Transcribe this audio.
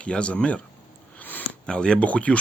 Я за мир. Але я би хотів,